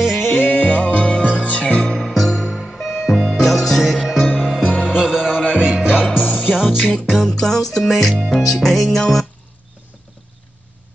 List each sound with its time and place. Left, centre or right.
0.3 s music: left
1.8 s music: centre
4.4 s music: centre
4.8 s music: centre
5.5 s music: right
6.3 s music: centre
7.2 s music: centre
8.1 s music: centre
8.4 s music: centre